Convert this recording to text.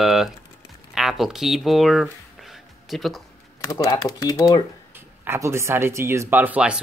Apple keyboard, typical Apple keyboard. Apple decided to use butterfly.